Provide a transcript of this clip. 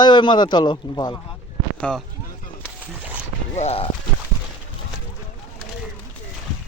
ওই মাথা চলো বল। হ্যাঁ।